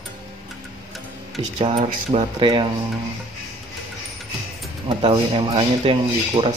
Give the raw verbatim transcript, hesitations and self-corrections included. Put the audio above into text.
Discharge baterai yang ngetahuin M H-nya tuh yang dikuras.